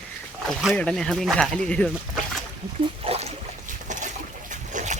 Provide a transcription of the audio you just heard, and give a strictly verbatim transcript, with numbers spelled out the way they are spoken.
പോയ ഉടനെ ആദ്യം കാല് കഴുകണം.